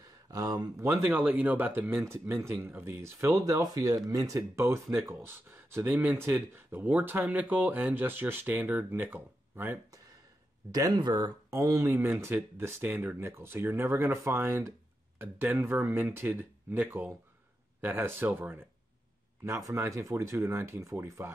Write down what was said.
One thing I'll let you know about the minting of these. Philadelphia minted both nickels. So they minted the wartime nickel and just your standard nickel, right? Denver only minted the standard nickel. So you're never going to find a Denver minted nickel that has silver in it. Not from 1942 to 1945.